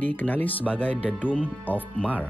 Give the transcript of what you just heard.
Dikenali sebagai The Doom of Mar.